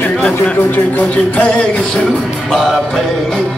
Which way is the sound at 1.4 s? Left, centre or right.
Centre.